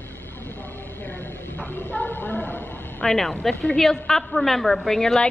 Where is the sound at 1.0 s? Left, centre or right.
Left.